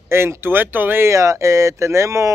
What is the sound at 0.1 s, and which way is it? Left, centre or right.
Speech, right.